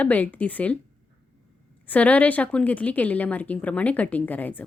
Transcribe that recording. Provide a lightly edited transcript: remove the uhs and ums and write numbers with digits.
Belt दिसेल. सरळ रेष आखून घेतली, केलेल्या मार्किंगप्रमाणे कटिंग करायचं.